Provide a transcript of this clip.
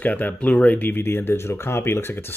Got that Blu-ray, DVD, and digital copy. Looks like it's a